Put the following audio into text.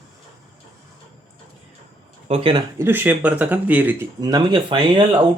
ಓಕೆನಾ? ಇದು ಶೇಪ್ ಬರ್ತಕ್ಕಂಥದ್ದು ಈ ರೀತಿ ನಮಗೆ ಫೈನಲ್.